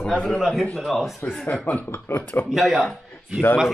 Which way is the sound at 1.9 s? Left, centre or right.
Left.